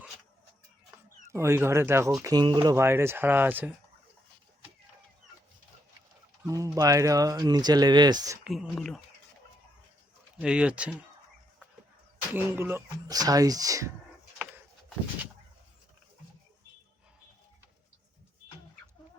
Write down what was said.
ওই ঘরে দেখো কিংগুলো বাইরে ছাড়া আছে, বাইরে নিচে লেবে এসছে কিংগুলো। এই হচ্ছে কিংগুলো সাইজ।